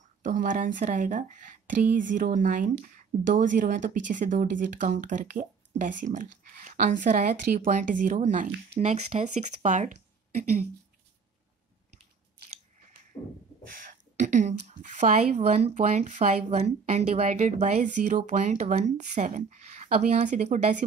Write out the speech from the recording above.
तो हमारा आंसर आएगा 309, दो जीरो है तो पीछे से दो डिजिट काउंट करके डेसिमल। आंसर आया 3.09। नेक्स्ट है sixth part, 51.51 and divided by 0.17। अब यहाँ से देखो डेसिमल।